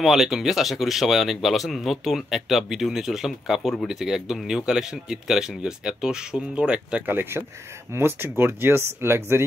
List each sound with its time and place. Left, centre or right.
0.0 s speech: centre
7.1 s speech: right